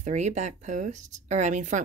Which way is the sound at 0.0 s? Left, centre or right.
Right.